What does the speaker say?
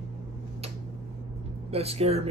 That scared me.